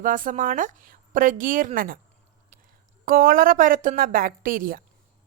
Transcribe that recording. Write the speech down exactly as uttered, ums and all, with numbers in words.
പ്രതിഭാസമാണ് പ്രകീർണനം. കോളറ പരത്തുന്ന ബാക്ടീരിയ.